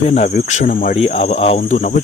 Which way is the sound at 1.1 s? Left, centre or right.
Left.